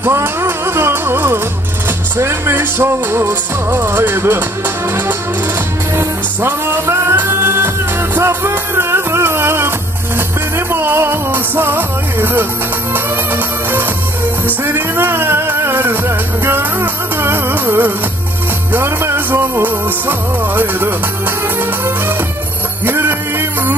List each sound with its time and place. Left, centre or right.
0.0 s music: right
5.9 s music: right
10.7 s music: right
14.6 s music: right
22.8 s music: right